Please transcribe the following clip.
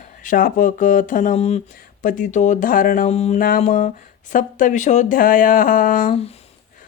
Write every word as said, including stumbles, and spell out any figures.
शापकथनं पतितोद्धारणं नाम सप्तविंशोऽध्यायः.